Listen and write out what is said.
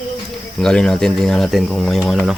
Tanggalin natin, tingnan natin kung yung ano, no.